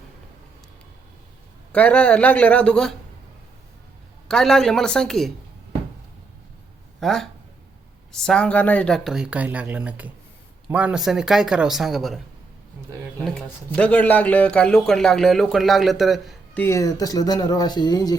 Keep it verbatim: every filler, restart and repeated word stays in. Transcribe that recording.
काय रा लागलं राधू ग? काय लागलं मला सांग की. हा, सांगा नाही डॉक्टर, हे काय लागलं नक्की? माणसाने काय करावं सांगा बरं. दगड लागलं का लोखंड लागलं? लोखंड लागलं तर ती तसलं धनरोगाशी इंजेक्शन.